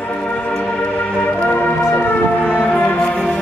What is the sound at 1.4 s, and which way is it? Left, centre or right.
Music, left.